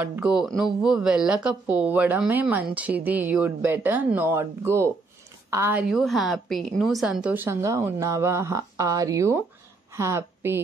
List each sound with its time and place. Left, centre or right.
0.0 s a woman's voice: centre